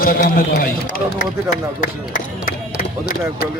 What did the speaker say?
আহমেদ ভাই। অধিনায়ক দলীয়।